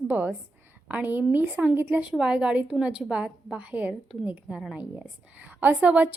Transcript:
बस आणि मी सांगितल्याशिवाय गाडीतून अजिबात बाहेर तू निघणार नाही आहेस, असं वचन.